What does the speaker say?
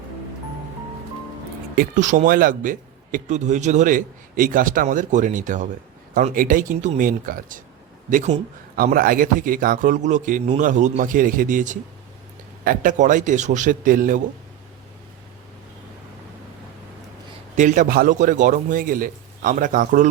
একটু সময় লাগবে, একটু ধৈর্য ধরে এই কাজটা আমাদের করে নিতে হবে, কারণ এটাই কিন্তু মেন কাজ। দেখুন, আমরা আগে থেকে কাঁকরোলগুলোকে নুন আর হলুদ মাখিয়ে রেখে দিয়েছি। একটা কড়াইতে সর্ষের তেল নেব। তেলটা ভালো করে গরম হয়ে গেলে আমরা কাঁকরোল।